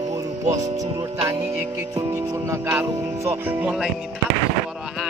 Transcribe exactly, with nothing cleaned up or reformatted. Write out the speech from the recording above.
बरु बस चुरोट तानी एकैचोटि छोड्न गाह्रो हुन्छ मलाई नि थाहा छ, तर।